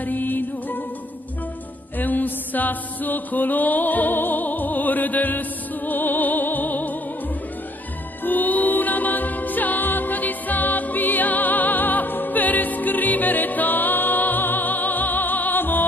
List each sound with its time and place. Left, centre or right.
0.0 s music: left
2.0 s mantra: left
8.2 s music: left